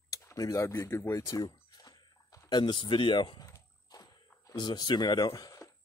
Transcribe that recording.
Maybe that would be a good way to end this video. This is assuming I don't